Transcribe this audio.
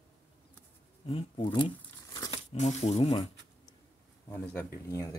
Um por um, uma por uma. Olha as abelhinhas.